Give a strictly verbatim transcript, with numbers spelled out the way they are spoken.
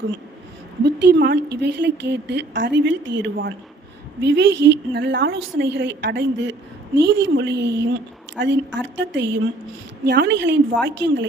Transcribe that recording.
புத்திமான் இவைகளைக் கேட்டு அறிவில் தேறுவான். விவேகி நல்லாலோசனைகளை அடைந்து நீதிமொழியையும் அதின் அர்த்தத்தையும் ஞானிகளின் வாக்கியங்களையும்.